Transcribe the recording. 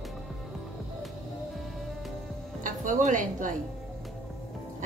A fuego lento ahí.